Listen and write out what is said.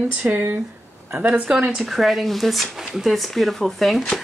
That has gone into creating this beautiful thing.